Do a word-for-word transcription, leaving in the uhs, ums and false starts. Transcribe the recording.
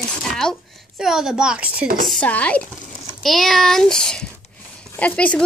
This out, throw the box to the side, and that's basically.